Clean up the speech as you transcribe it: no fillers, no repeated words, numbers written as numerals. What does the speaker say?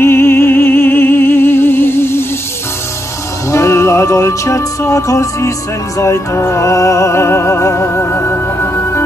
Quella dolcezza così senza età.